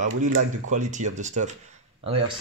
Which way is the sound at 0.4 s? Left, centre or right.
Right.